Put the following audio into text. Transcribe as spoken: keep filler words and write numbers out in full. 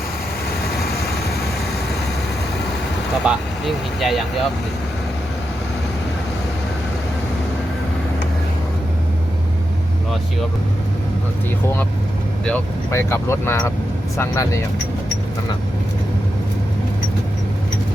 กระบะวิ่งหินใหญ่อย่างเดียวครับ รอคิวครับ ตีโค้งครับ เดี๋ยวไปกลับรถมาครับสร้างด้านนี้ครับ น้ำหนัก